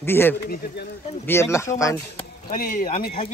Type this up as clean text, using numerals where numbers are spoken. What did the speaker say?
Behave behave ल, fine. अहिले हामी थाकि।